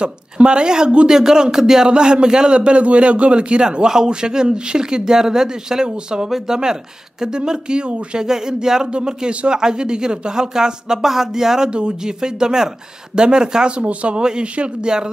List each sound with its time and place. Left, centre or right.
0.0 s a man's voice: right; by 1.9 s centre
1.9 s a man's voice: right
3.6 s speech: right
11.1 s a sound: centre
12.2 s speech: right
13.7 s a man's voice: right